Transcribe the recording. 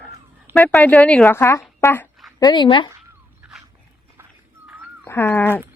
ไม่ไปเดินอีกเหรอคะไปเดินอีกไหม พา